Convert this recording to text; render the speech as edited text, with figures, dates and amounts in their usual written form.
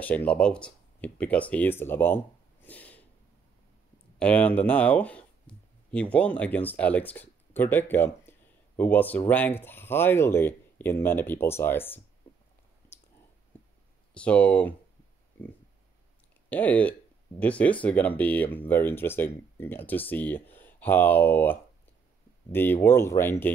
Ashamed about, because he is the Levan. And now he won against Alex Kurdecha, who was ranked highly in many people's eyes. So, yeah, this is gonna be very interesting to see how the world ranking